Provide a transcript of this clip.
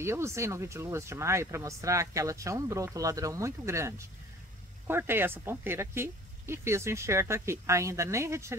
E eu usei no vídeo Luas de Maio para mostrar que ela tinha um broto ladrão muito grande. Cortei essa ponteira aqui e fiz o enxerto aqui. Ainda nem retirei.